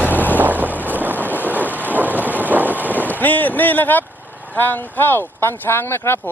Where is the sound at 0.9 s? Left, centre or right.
Right.